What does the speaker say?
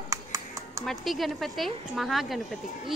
మట్టి గణపతే మహాగణపతి. ఈ